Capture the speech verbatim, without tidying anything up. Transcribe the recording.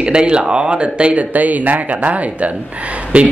ក្តីល្អដតីដតីណាក៏ដោយតើពី។